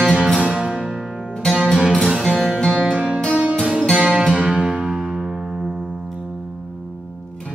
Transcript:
(no speech)